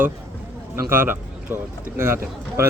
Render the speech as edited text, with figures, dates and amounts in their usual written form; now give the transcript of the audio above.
Ng karak. So, tignan natin. Para